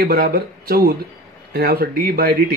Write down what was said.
બરાબર 14 અને આવશે D by DT.